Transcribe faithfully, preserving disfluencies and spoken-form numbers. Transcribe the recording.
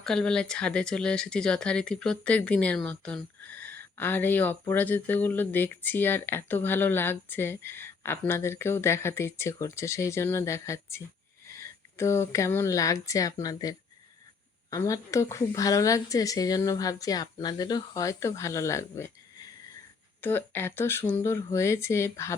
সকালবেলায় ছাদে চলে এসেছি যথারীতি প্রত্যেক দিনের মতন। আর এই অপরাজিতাগুলো দেখছি আর এত ভালো লাগছে, আপনাদেরকেও দেখাতে ইচ্ছে করছে, সেই জন্য দেখাচ্ছি। তো কেমন লাগছে আপনাদের? আমার তো খুব ভালো লাগছে, সেই জন্য ভাবছি আপনাদেরও হয়তো ভালো লাগবে। তো এত সুন্দর হয়েছে ভাব।